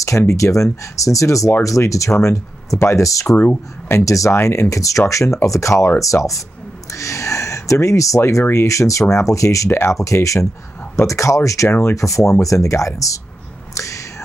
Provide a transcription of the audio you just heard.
Can be given, since it is largely determined by the screw and design and construction of the collar itself. There may be slight variations from application to application, but the collars generally perform within the guidance.